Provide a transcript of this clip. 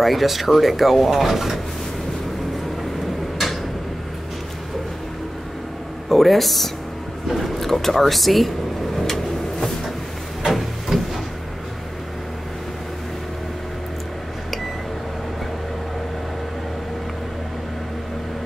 I just heard it go off. Otis, go to RC.